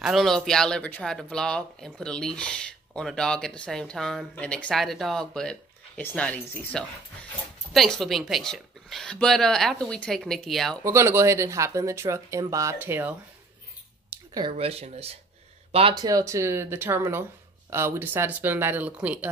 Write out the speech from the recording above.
I don't know if y'all ever tried to vlog and put a leash on a dog at the same time, an excited dog, but it's not easy. So thanks for being patient. But after we take Nikki out, we're going to go ahead and hop in the truck and bobtail. Look at her rushing us. Bobtail to the terminal. We decided to spend the night at